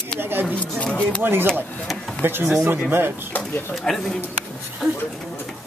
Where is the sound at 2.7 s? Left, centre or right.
Right.